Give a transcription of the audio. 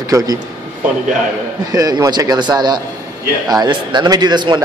Cookie. Funny guy, man. You want to check the other side out? Yeah. All right, let me do this one.